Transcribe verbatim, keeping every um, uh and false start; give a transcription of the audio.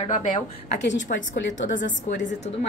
Do Abel. Aqui a gente pode escolher todas as cores e tudo mais.